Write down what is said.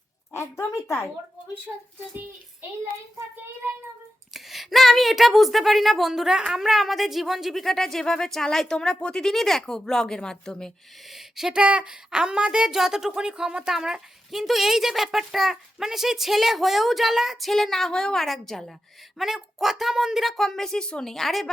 একদমই তাই। ওর ভবিষ্যৎ যদি এই লাইন থাকে এই লাইন হবে। না, আমি এটা বুঝতে পারি না বন্ধুরা, আমরা আমাদের জীবন জীবিকাটা যেভাবে চালাই তোমরা প্রতিদিনই দেখো ব্লগের মাধ্যমে, সেটা আমাদের যতটুকুনি ক্ষমতা আমরা, কিন্তু এই যে ব্যাপারটা, মানে সেই ছেলে হয়েও জ্বালা, ছেলে না হয়েও আর এক জ্বালা, মানে কথা মন্দিরা কম বেশি শোনে। আরে।